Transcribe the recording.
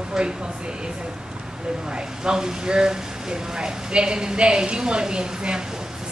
Before you post it isn't living right. As long as you're living right. But at the end of the day, you want to be an example to